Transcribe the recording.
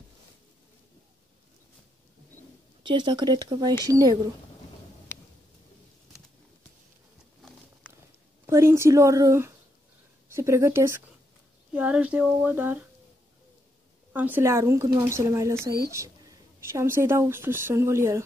Acesta cred că va ieși negru. Părinții lor se pregătesc iarăși de ouă, dar am să le arunc, nu am să le mai lăs aici și am să-i dau sus în volieră.